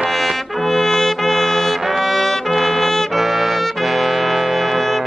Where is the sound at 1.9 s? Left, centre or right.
Centre.